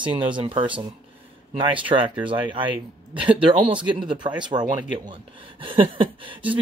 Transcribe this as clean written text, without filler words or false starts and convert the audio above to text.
Seen those in person. Nice tractors. They're almost getting to the price where I want to get one. Just